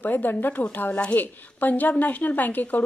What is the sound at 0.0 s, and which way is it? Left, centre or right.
A woman's voice, left.